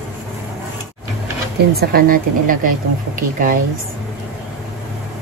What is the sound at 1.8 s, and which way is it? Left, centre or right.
Speech, right.